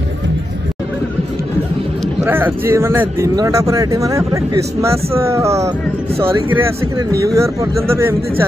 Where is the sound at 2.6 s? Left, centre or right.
Centre.